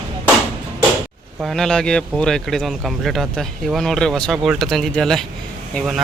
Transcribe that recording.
Final ಆಗಿ ಪೂರ ಈ ಕಡೆದು ಒಂದು ಕಂಪ್ಲೀಟ್ ಆತ. ಇವ ನೋಡ್ರಿ, ಹೊಸ ಬೋಲ್ಟ್ ತಂದಿದ್ದೆಲ್ಲ ಇವ.